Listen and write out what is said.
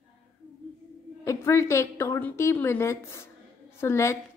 It will take 20 minutes, so let's